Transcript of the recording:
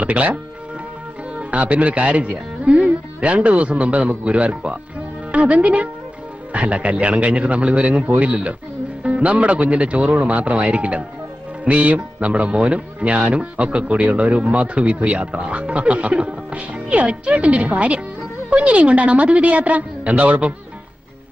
നടത്തിക്കളയാം. ആ, പിന്നെ ഒരു കാര്യം ചെയ്യാം. 2 ദിവസം മുമ്പേ നമുക്ക് ഗുരുവായൂർക്ക് പോവാം. അതെന്തിനാ? അല്ല, കല്യാണം കഴിഞ്ഞിട്ട് നമ്മൾ ഇതുവരെ എങ്ങും പോയില്ലല്ലോ. നമ്മുടെ കുഞ്ഞിന്റെ ചോറൂണ് മാത്രമായിരിക്കില്ലെന്ന്, നീയും നമ്മുടെ മോനും ഞാനും ഒക്കെ കൂടിയുള്ള ഒരു മധുവിധു യാത്ര. ഈ അച്ചേട്ടന്റെ ഒരു കാര്യം, കുഞ്ഞിനെയും കൊണ്ടാണോ മധുവിധ യാത്ര? എന്താ കുഴപ്പം?